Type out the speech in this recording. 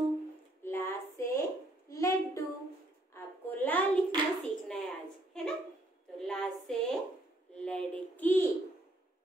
ला से लड्डू। आपको ला लिखना सीखना है आज, है ना? तो ला से लड़की।